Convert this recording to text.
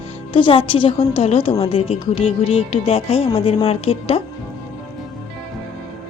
তো যাচ্ছি যখন, চলো তোমাদেরকে ঘুরিয়ে ঘুরিয়ে একটু দেখাই আমাদের মার্কেটটা।